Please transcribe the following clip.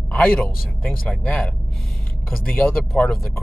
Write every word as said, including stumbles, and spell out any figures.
idols and things like that. 'Cause the other part of the